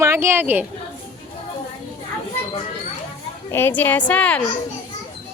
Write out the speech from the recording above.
আগে আগে। এই যে এহসান।